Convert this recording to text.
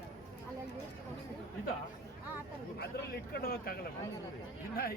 ಇದಾ? ಅದ್ರಲ್ಲಿ ಇಟ್ಕೊಂಡು ಹೋಗಕ್ಕಾಗಲ್ಲ ಮೇಡಮ್. ಇನ್ನ.